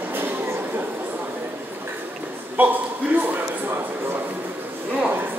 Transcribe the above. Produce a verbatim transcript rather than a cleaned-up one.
Бокс.